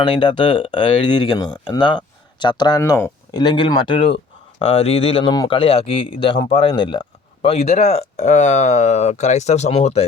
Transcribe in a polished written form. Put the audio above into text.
ഇതിന്റെ അകത്ത് എഴുതിയിരിക്കുന്നത്. എന്നാൽ ചത്രാനെന്നോ ഇല്ലെങ്കിൽ മറ്റൊരു രീതിയിലൊന്നും കളിയാക്കി ഇദ്ദേഹം പറയുന്നില്ല. അപ്പോൾ ഇതര ക്രൈസ്തവ സമൂഹത്തെ.